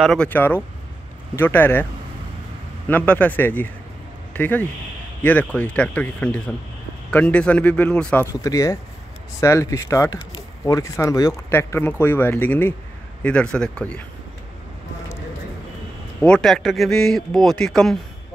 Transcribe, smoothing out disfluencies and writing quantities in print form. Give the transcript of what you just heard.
चारों को चारों जो टायर है 90 पैसे है जी, ठीक है जी। ये देखो जी ट्रैक्टर की कंडीशन भी बिल्कुल साफ़ सुथरी है, सेल्फ स्टार्ट। और किसान भाइयों ट्रैक्टर में कोई वेल्डिंग नहीं। इधर से देखो जी, और ट्रैक्टर के भी बहुत ही कम।